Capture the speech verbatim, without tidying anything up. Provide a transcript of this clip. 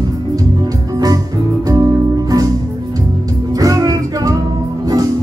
The thrill is gone.